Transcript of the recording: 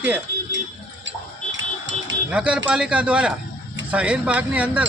કે નગરપાલિકા દ્વારા શહીદ બાગની અંદર.